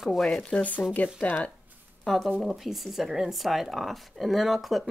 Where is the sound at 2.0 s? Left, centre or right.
Centre.